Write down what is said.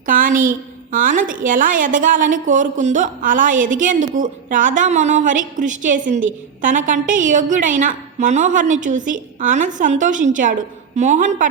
కానీ ఆనంద్ ఎలా ఎదగాలని కోరుకుందో అలా ఎదిగేందుకు రాధామనోహరి కృషి చేసింది. తనకంటే యోగ్యుడైన మనోహర్ని చూసి ఆనంద్ సంతోషించాడు. మోహన్.